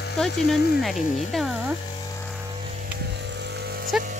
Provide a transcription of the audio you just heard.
꺼주는 날입니다. 첫.